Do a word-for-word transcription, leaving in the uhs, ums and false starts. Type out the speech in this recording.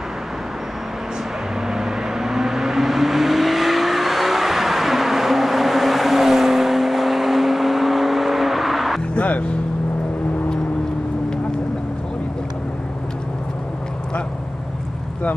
No. That.